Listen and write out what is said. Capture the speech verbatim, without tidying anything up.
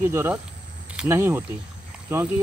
की ज़रूरत नहीं होती, क्योंकि।